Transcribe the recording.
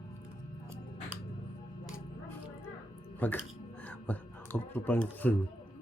Magpapansin.